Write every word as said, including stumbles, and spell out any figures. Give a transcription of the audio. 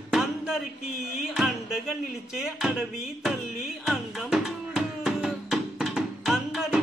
అందరికీ అండగా నిలిచే అడవి తల్లి అందం చూడు. అందరి.